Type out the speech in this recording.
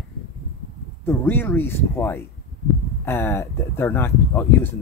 The real reason why they're not using